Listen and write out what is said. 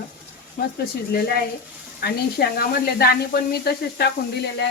मस्त शिजलेले आहे आणि शेंगामधले दाणे पण मी तसेच टाकून दिलेले आहे.